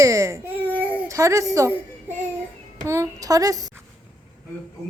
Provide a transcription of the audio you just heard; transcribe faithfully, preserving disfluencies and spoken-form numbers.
잘했어. 응, 잘했어.